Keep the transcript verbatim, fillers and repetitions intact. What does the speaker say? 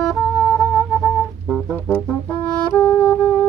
(no speech)